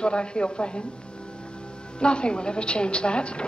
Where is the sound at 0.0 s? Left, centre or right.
Left.